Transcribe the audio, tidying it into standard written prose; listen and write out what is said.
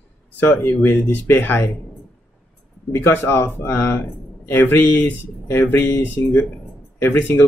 So it will display hi because of every single.